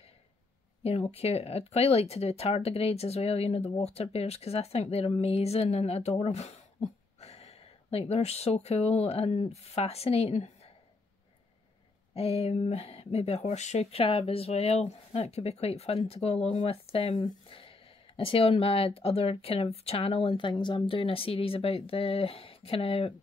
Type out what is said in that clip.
You know, cute. I'd quite like to do tardigrades as well, you know, the water bears, because I think they're amazing and adorable. Like, they're so cool and fascinating. Maybe a horseshoe crab as well. That could be quite fun to go along with. I see on my other kind of channel and things, I'm doing a series about the kind of